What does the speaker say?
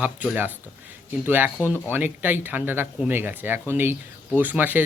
ভাব চলে আসতো, কিন্তু এখন অনেকটাই ঠান্ডাটা কমে গেছে। এখন এই পৌষ মাসের।